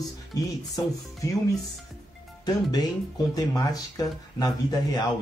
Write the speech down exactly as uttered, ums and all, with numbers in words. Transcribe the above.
E são filmes também com temática na vida real.